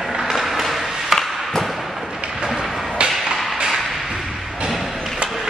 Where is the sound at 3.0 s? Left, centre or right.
Right.